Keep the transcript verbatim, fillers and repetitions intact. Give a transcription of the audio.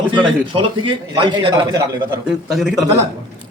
ষোলো থেকে বাইশ। তাহলে দেখি তাহলে।